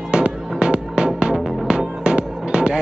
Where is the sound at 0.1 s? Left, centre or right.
Right.